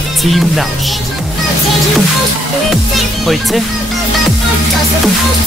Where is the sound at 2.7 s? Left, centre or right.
Centre.